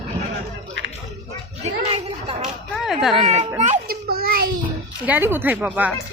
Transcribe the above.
হ্যাঁ, দাঁড়ান লাগবে না। গাড়ি কোথায় পাবা?